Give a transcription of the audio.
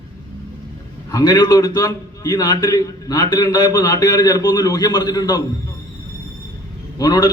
അങ്ങനെയുള്ള ഒരുത്തൻ ഈ നാട്ടിലുണ്ടായപ്പോൾ നാട്ടുകാർ ചിലപ്പോൾ ഒന്ന് ലോഹ്യം പറഞ്ഞിട്ടുണ്ടാവും. ഓനോട്.